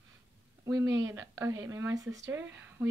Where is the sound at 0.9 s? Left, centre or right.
Centre.